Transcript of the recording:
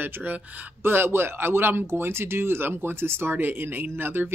But what I'm going to do is I'm going to start it in another